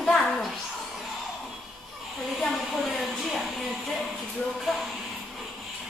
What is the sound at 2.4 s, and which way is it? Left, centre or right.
Speech, centre.